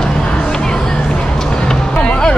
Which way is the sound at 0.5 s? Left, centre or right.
Centre.